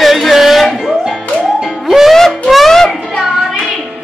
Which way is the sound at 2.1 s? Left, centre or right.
Centre.